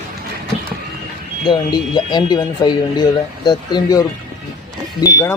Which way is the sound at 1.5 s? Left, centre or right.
Centre.